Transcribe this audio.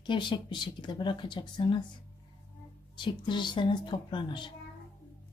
Gevşek bir şekilde bırakacaksınız. Çektirirseniz toplanır.